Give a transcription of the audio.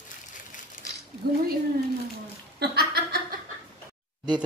Gumoy na. Dito.